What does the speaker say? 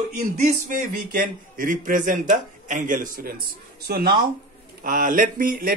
In this way we can represent the angle, students. So now let me